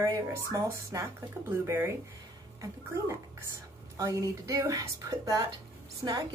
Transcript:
Or a small snack like a blueberry and a Kleenex. All you need to do is put that snack